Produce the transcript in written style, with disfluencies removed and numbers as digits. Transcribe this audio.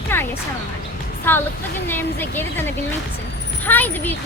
Tekrar yaşamamak, sağlıklı günlerimize geri dönebilmek için haydi büyük.